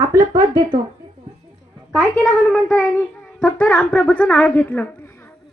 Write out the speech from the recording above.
आपलं पद देतो. काय केलं हनुमंतरायांनी? फक्त रामप्रभूचं नाव घेतलं.